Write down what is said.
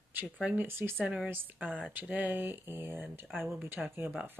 To pregnancy centers today, and I will be talking about